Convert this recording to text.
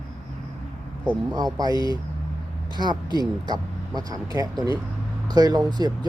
ผมเอาไป ทาบกิ่งกับมะขามแคะตัวนี้ เคยลองเสียบ